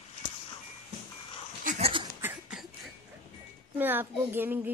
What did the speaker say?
मैं आपको गेमिंग।